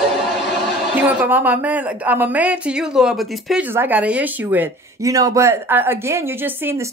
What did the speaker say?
He went from I'm a man to you, Lord, but these pigeons I got an issue with, you know. But again, you're just seeing the